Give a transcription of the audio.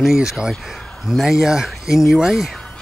Japanese guy, Naoya Inoue.